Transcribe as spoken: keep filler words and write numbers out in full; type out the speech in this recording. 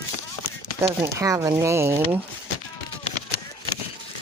Doesn't have a name.